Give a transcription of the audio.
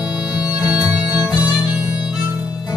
(no speech)